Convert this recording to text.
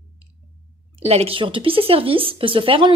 La lecture de PC Service peut se faire en